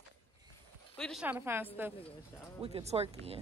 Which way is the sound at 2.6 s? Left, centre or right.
Centre.